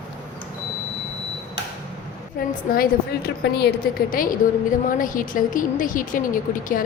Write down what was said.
Friends, நான் இதை filter பண்ணி எடுத்துக்கிட்டேன். இது ஒரு மிதமான ஹீட்டில் இருக்குது. இந்த ஹீட்டில் நீங்கள் குடிக்க